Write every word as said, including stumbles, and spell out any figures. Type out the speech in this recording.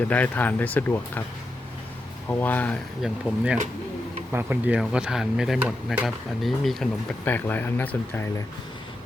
จะได้ทานได้สะดวกครับ เพราะว่าอย่างผมเนี่ย มาคนเดียวก็ทานไม่ได้หมดนะครับ อันนี้มีขนมแปลกๆหลายอันน่าสนใจเลย